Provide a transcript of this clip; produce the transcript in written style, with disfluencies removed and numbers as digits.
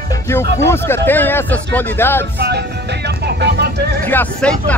Que o Fusca tem essas qualidades de aceitação.